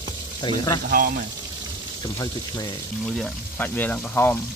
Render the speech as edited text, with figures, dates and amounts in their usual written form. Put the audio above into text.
ត្រីរ៉ស់ ក្រហមហ្នឹង ចំហុយក្រូចឆ្មា មួយទៀតសាច់វាឡើងក្រហម។